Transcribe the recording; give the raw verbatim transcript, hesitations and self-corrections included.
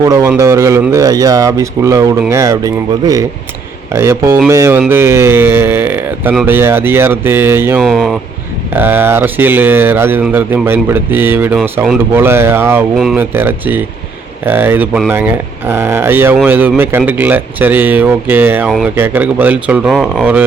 கூட வந்தவர்கள் வந்து ஐயா ஆஃபீஸ்க்குள்ளே விடுங்க அப்படிங்கும்போது எப்போவுமே வந்து தன்னுடைய அதிகாரத்தையும் அரசியல் ராஜதந்திரத்தையும் பயன்படுத்தி விடும் சவுண்டு போல் ஆ ஊன்னு திரச்சி இது பண்ணாங்க. ஐயாவும் எதுவுமே கண்டுக்கல. சரி ஓகே, அவங்க கேட்குறதுக்கு பதில் சொல்கிறோம். ஒரு.